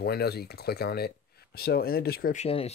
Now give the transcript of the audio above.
Windows, you can click on it. So in the description, it